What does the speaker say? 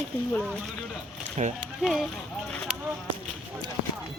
তুমি বলে দাও। হ্যাঁ। হ্যাঁ।